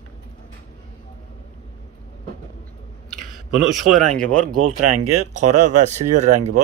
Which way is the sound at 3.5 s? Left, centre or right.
Right.